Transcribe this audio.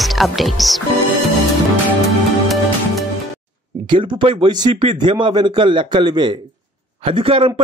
Updates. గెలుపుపై YCP ధీమా వెనుక లెక్కలివే. అధికారంపై.